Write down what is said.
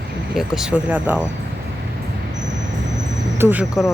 якось виглядало. Дуже коротко.